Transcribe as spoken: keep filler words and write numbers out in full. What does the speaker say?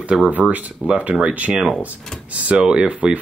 The reversed left and right channels. So if we